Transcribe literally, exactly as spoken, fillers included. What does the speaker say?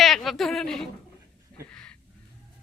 กแบบตัวนั้นเอง.